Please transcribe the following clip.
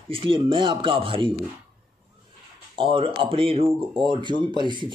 इसलिए मैं आपका आभारी हूँ। और अपने रोग और जो भी परिस्थिति।